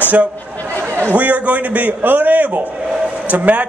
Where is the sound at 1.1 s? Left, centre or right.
Right.